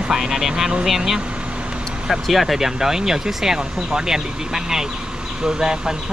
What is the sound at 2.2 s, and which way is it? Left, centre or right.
Speech, centre.